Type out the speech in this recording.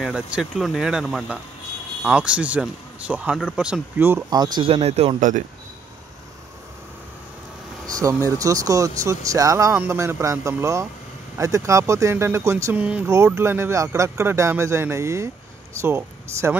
నీడ, చెట్లు నీడ అనమాట. Oxygen, so 100% pure oxygen అయితే ఉంటుంది. సో మీరు చూసుకోవచ్చు చాలా అందమైన ప్రాంతంలో అయితే. కాకపోతే ఏంటంటే కొంచెం రోడ్లు అనేవి అక్కడక్కడ డ్యామేజ్ అయినాయి. సో 7.